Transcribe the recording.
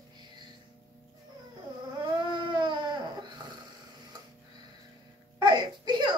I feel.